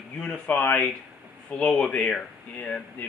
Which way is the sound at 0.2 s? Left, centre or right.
Centre.